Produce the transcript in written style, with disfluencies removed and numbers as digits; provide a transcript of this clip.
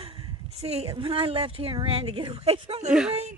See, when I left here and ran to get away from the rain,